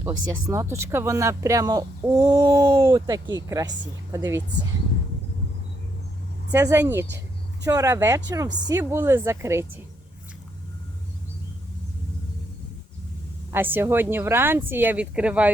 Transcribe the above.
Ось ясноточка, вона прямо у такій красі. Подивіться. Це за ніч. Вчора вечором всі були закриті. А сьогодні вранці я відкриваю.